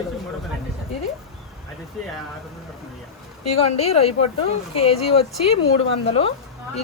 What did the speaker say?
ఇది ఇదిగోండి రొయ్య పొట్టు కేజీ వచ్చి 300.